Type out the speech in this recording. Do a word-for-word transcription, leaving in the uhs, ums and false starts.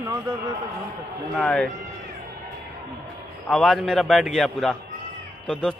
नौ दस बजे तक घूम सकते हैं। नहीं, आवाज़ मेरा बैठ गया पूरा। तो दोस्तों।